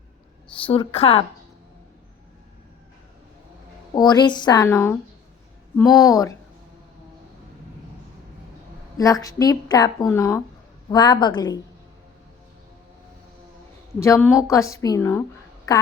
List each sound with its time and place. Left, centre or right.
0.5 s a woman's voice: left
3.9 s a woman's voice: centre
9.0 s a woman's voice: centre
14.0 s a woman's voice: centre